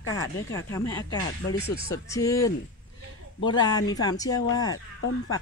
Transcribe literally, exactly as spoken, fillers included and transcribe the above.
อากาศด้วยค่ะทำให้อากาศบริสุทธิ์สดชื่น โบราณมีความเชื่อว่าต้นฝัก